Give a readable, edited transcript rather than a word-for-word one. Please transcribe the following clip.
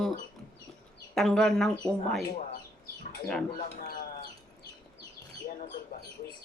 Tanggal ng umay. Yan.